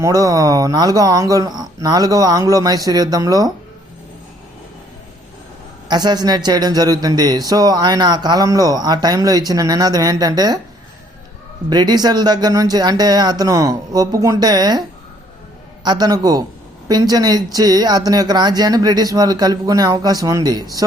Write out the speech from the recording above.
నాలుగవ ఆంగ్లో మైసూర్ యుద్ధంలో అసాసినేట్ చేయడం జరుగుతుంది. సో ఆయన ఆ కాలంలో, ఆ టైంలో ఇచ్చిన నినాదం ఏంటంటే, బ్రిటిషర్ల దగ్గర నుంచి, అంటే అతను ఒప్పుకుంటే అతనుకు పింఛన్ ఇచ్చి అతని యొక్క రాజ్యాన్ని బ్రిటిష్ వాళ్ళు కలుపుకునే అవకాశం ఉంది. సో